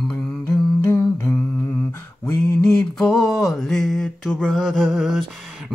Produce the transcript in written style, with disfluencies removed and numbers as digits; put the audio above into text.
We need four little brothers.